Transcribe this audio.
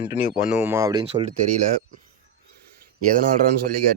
Continue பண்ணுவோமா அப்படின்னு சொல்லிட்டு தெரியல. எதனால்றான்னு சொல்லி.